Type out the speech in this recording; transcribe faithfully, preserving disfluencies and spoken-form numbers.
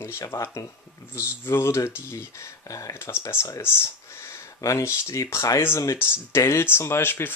Erwarten würde, die äh, etwas besser ist. Wenn ich die Preise mit Dell zum Beispiel